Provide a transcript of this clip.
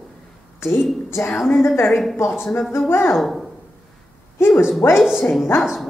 Deep down in the very bottom of the well. He was waiting, that's